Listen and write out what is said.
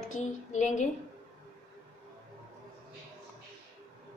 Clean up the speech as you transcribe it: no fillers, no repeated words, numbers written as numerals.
की लेंगे।